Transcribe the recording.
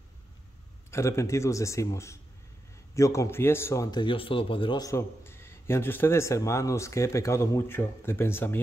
Arrepentidos decimos: yo confieso ante Dios Todopoderoso y ante ustedes, hermanos, que he pecado mucho de pensamiento.